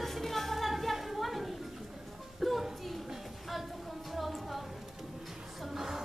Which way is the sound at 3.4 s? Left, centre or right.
Centre.